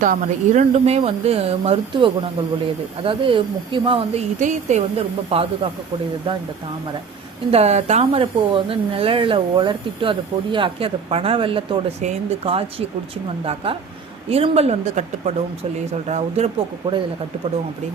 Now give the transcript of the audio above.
தாமரை இரண்டுமே வந்து மருத்துவ குணங்கள் உடையது. அதாவது முக்கியமாக வந்து இதயத்தை வந்து ரொம்ப பாதுகாக்கக்கூடியது தான் இந்த தாமரை. இந்த தாமரை பூவை வந்து நிழலில் உலர்த்திட்டு அதை பொடியாக்கி அதை பனை வெல்லத்தோடு சேர்ந்து காய்ச்சி குடிச்சின்னு வந்தாக்கா இரும்பல் வந்து கட்டுப்படும் சொல்லி சொல்கிறா. உதிரப்போக்கு கூட இதில் கட்டுப்படும் அப்படின்னு.